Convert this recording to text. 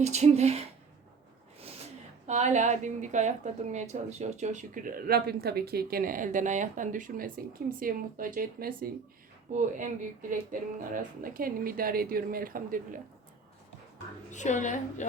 İçinde hala dimdik ayakta durmaya çalışıyor. Çok şükür. Rabbim tabii ki gene elden ayaktan düşürmesin. Kimseye muhtaç etmesin. Bu en büyük dileklerimin arasında. Kendimi idare ediyorum elhamdülillah. Şöyle.